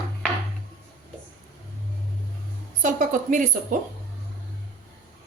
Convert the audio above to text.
ಸ್ವಲ್ಪ ಕೊತ್ತಂಬರಿ ಸೊಪ್ಪು.